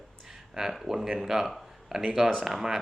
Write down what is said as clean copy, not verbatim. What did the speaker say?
โอนเงินก็อันนี้ก็สามารถ